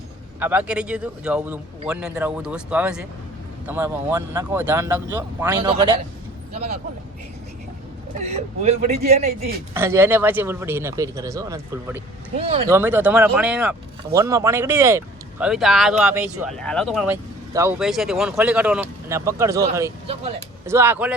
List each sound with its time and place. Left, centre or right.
0.3 s speech: centre
8.2 s a man's voice: right
9.7 s speech: centre
12.4 s a man's voice: centre
12.7 s speech: centre